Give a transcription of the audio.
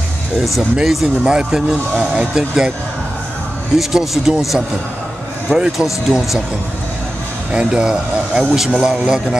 It's amazing, in my opinion. I think that he's close to doing something, very close to doing something. And I wish him a lot of luck, and